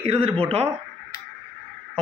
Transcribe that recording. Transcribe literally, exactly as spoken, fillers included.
இருந்துட்டு போட்டோம்.